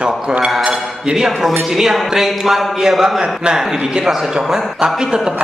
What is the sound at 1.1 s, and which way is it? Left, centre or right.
A man's voice, centre.